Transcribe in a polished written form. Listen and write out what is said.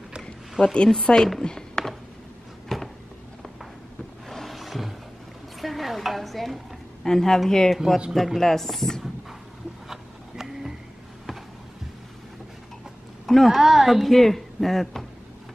What inside? And have here put the glass. No, have here. That.